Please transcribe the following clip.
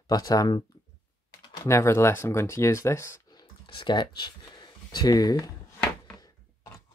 But nevertheless, I'm going to use this sketch to